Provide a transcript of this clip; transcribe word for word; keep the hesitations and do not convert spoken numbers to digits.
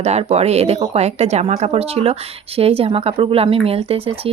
দাওয়ার পরে এ দেখো কয়েকটা জামা কাপড় ছিল, সেই জামা কাপড়গুলো আমি মেলতে এসেছি।